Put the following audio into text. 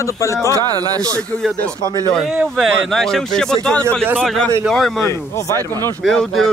Paletó. Cara, nós pensei que eu ia dessa pra melhor. Meu, velho, nós achamos que tinha botado o paletó já. Melhor, mano. Ô, vai comer um churrasco. Meu Deus.